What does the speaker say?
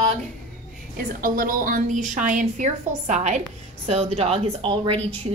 Dog is a little on the shy and fearful side, so the dog is already choosing.